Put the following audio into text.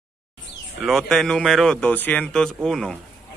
Lote número 201.